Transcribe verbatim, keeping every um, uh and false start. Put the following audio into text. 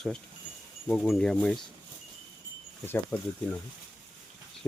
बघून घ्या म्हैस कशा पद्धतीनं आहे.